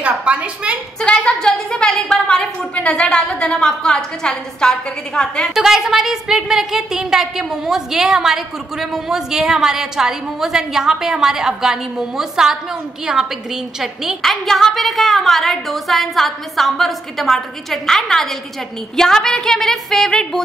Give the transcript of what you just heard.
Punishment. So guys आप जल्दी से पहले एक बार हमारे फूड पे नजर डालो, then हम आपको आज का चैलेंज स्टार्ट करके दिखाते हैं। तो गाइस हमारी इस प्लेट में रखे हैं तीन टाइप के मोमोज। ये है हमारे कुरकुरे मोमोज, ये है हमारे अचारी मोमोज एंड यहाँ पे हमारे अफगानी मोमोज, साथ में उनकी यहाँ पे ग्रीन चटनी एंड यहाँ पे रखा है हमारा डोसा एंड साथ में सांभर, उसकी टमाटर की चटनी एंड नारियल की चटनी। यहाँ पे रखे हैं मेरे फेवरेट।